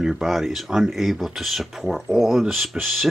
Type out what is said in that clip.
Your body is unable to support all of the specific